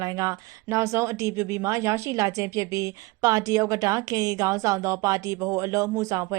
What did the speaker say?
လှိုင်က နောက်ဆုံးအတည်ပြုပြီးမှ ရောက်ရှိလာခြင်းဖြစ်ပြီး ပါတီဥက္ကဋ္ဌခင်ရီခေါင်းဆောင်သော ပါတီဗဟိုအလုပ်အမှုဆောင်အဖွဲ့။